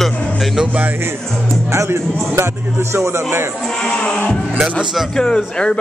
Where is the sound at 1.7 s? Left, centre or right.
Right.